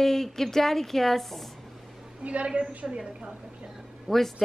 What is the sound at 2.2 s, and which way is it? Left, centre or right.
Speech, right.